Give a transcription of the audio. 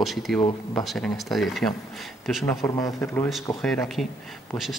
Positivo va a ser en esta dirección. Entonces una forma de hacerlo es coger aquí pues.